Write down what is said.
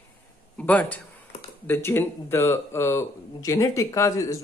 But the genetic causes is